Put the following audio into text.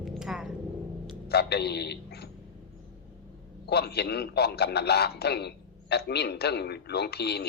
ค่ะ ก็ได้ความเห็นพ้องกันนั่นละทั้งแอดมินทั้งหลวงพี่น